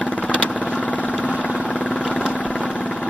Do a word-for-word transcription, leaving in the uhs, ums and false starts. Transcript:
(no speech)